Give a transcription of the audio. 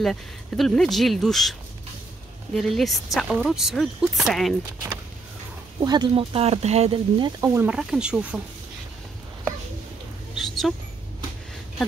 هادو البنات gel douche دايرين ليه 6 اورو 99. وهذا المطارد هذا البنات أول مرة كنشوفه، شفتوا؟ هاد.